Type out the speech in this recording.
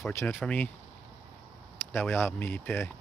Fortunate for me. That way I'll have Meepe.